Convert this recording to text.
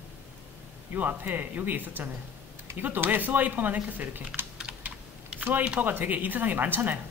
요 앞에 여기 있었잖아요. 이것도 왜 Swiper만 했겠어요? 이렇게 Swiper가 되게 이 세상에 많잖아요.